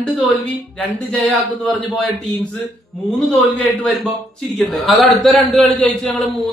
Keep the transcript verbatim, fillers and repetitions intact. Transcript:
തോൽവി രണ്ട് ജയമാക്കുന്നു പറഞ്ഞു പോയ ടീംസ് മൂന്ന് തോൽവിയായിട്ട് വരുമ്പോ ചിരിക്കട്ടെ. അത് അടുത്ത രണ്ട് കളി ജയിച്ച് ഞങ്ങൾ.